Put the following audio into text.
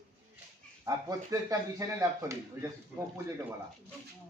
আর প্রত্যেকটা বিছানে ন্যাপথলিন, ওই যে কপু যেটা বলা।